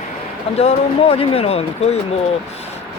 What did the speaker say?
한 자루 모아지면은 거의 뭐.